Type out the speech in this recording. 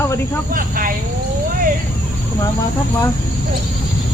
สวัสดีครับ มาครับมา.